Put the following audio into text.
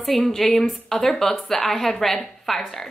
St. James' other books that I had read 5 stars.